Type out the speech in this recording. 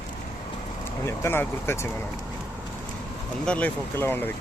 అని చెప్తే నాకు గుర్తొచ్చింది అన్నట్టు. అందరి లైఫ్ ఒకేలా ఉండదు.